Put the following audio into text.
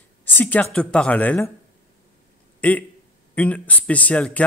6 cartes parallèles et une spéciale.